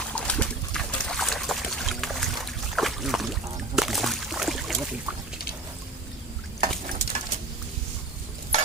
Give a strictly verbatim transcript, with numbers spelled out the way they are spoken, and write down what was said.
นี่เป็นป่านะครับถือว่าเป็นป่า